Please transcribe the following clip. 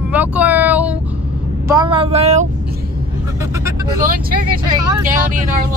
We're going trick-or-treating down in our